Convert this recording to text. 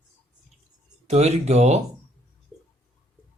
দৈর্ঘ্য।